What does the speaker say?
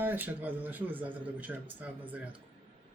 Ще два залишилось, завтра докачаю, поставив на зарядку.